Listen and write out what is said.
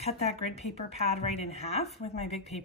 Cut that grid paper pad right in half with my big paper.